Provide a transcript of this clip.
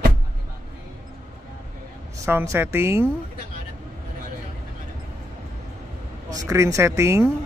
Sound setting, screen setting.